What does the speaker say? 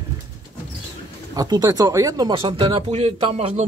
A tutaj co? A jedną masz antenę, a później tam masz.